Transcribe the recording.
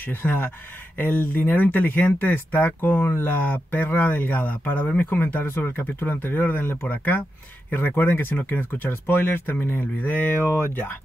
El dinero inteligente está con la perra delgada. Para ver mis comentarios sobre el capítulo anterior, denle por acá. Y recuerden que si no quieren escuchar spoilers, terminen el video ya.